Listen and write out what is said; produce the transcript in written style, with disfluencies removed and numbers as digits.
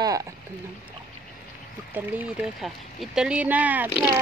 อิตาลีด้วยค่ะ อิตาลีหน้าถ้า